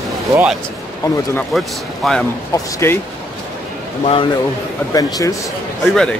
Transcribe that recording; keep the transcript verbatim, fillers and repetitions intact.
Right, onwards and upwards. I am off ski on my own little adventures. Are you ready?